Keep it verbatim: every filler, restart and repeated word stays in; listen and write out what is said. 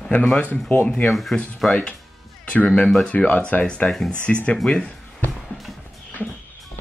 Now the most important thing over Christmas break to remember to, I'd say, stay consistent with.